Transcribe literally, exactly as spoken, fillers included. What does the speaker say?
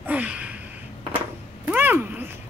Mm.